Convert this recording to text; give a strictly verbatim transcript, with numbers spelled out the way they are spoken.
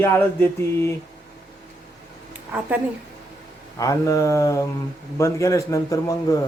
आळस देती. आता नाही. आणि बंद केल्याच नंतर मग.